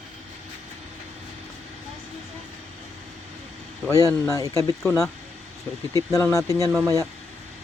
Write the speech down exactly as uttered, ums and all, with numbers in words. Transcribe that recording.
So ayan, naikabit ko na. So ititip na lang natin yan mamaya.